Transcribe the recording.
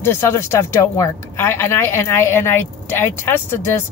This other stuff don't work. I tested this.